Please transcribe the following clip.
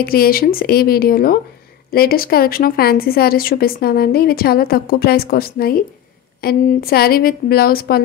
Creations. ఈ వీడియోలో latest collection of fancy saris చూపిస్తున్నానండి. ఇవి చాలా తక్కువ ప్రైస్కి వస్తున్నాయి. And sari with blouse.